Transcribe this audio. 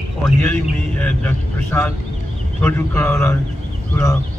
For hearing me, and Dr. Prasad Thotakura.